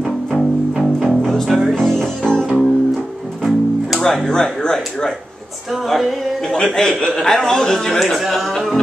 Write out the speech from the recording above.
Well, it started out. You're right, you're right, you're right, you're right. It started Well, hey, I don't know this thing.